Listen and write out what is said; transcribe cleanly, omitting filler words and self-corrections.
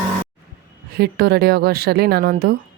ಹಿಟ್ಟು ರೆಡಿ ಆಗೋಷ್ಟರಲ್ಲಿ ನಾನೊಂದು.